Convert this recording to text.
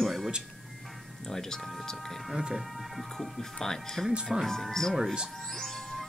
Anyway, which... No, I just got it. It's okay. Okay. We cool. We're fine. Everything's fine. No worries.